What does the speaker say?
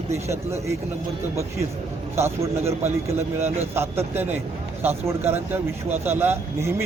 देशातलं एक नंबरचं बक्षीस सासवड नगरपालिकेला मिळालं. सातत्याने सासवडकरांच्या विश्वासाला नेहमी.